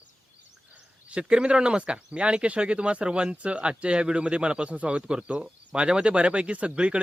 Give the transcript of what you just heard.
शेतकरी मित्रांनो नमस्कार, मी अनिकेत शेळके तुम्हा सर्वांचं आजच्या ह्या व्हिडिओमध्ये मनापासून स्वागत करतो. माझ्यामते बऱ्यापैकी सगळीकडे.